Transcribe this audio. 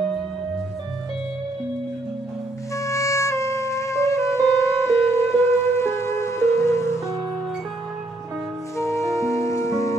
(no speech)